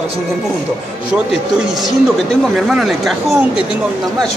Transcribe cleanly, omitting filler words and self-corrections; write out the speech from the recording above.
Razón del mundo. Yo te estoy diciendo que tengo a mi hermano en el cajón, que tengo a mi mamá.